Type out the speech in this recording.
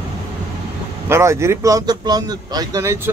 Alright, hierdie planter plant, hy het nou net so.